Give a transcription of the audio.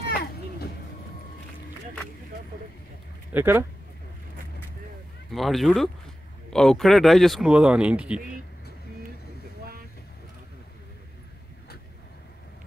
ఎక్కడ వాడు చూడు, వాడు ఒక్కడే డ్రైవ్ చేసుకుని పోదామని ఇంటికి.